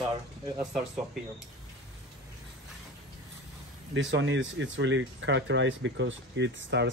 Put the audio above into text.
Starts to appear. This one is really characterized because it starts.